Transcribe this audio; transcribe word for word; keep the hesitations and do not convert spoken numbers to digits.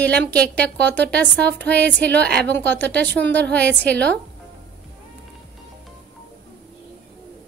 দিলাম কেকটা কতটা সফট হয়েছিল এবং কতটা সুন্দর হয়েছিল।